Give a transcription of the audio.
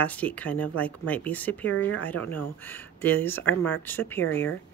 Astique kind of like might be Superior, I don't know. These are marked Superior.